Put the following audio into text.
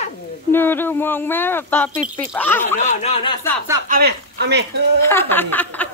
ดูดูมองแม่แบบตาปิบๆอ่ะ No, no, no, stop, stop. เอาแม่เอาแม่